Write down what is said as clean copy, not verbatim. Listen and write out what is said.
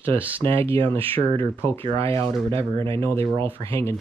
To snag you on the shirt or poke your eye out or whatever. And I know they were all for hanging